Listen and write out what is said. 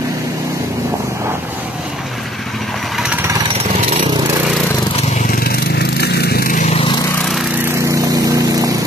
(no speech)